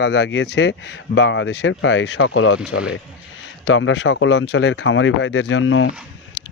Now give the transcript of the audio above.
জাগিয়েছে বাংলাদেশের প্রায় সকল অঞ্চলে। তো আমরা সকল অঞ্চলের খামারি ভাইদের জন্য।